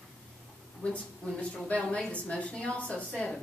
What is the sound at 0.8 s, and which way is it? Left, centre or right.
A woman's voice, centre.